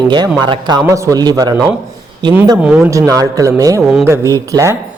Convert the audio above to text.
நீங்கள் மறக்காமல் சொல்லி வரணும். இந்த 3 நாட்களுமே உங்கள் வீட்டில்